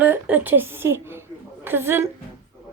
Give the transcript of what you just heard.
Ötesi. Kızıl.